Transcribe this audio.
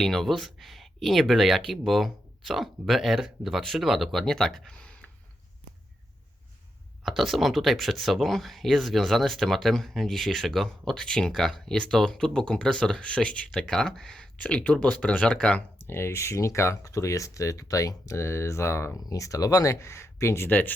Spalinowoz i nie byle jaki, bo co? BR232, dokładnie tak. A to, co mam tutaj przed sobą, jest związane z tematem dzisiejszego odcinka. Jest to turbokompresor 6TK, czyli turbosprężarka silnika, który jest tutaj zainstalowany, 5D.